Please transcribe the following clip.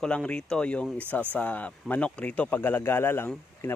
Ko lang rito yung isa sa manok rito, paggalagala lang.